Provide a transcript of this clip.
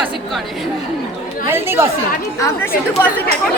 Gossip করে। Healthy gossip. আমরা শুধু গসিপ।